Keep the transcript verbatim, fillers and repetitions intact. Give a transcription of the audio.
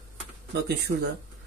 Bakın şurada.